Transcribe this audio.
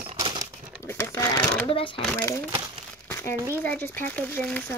Like I said, I have the best handwriting. And these I just packaged in some.